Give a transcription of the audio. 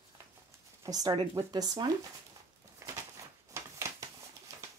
I started with this one.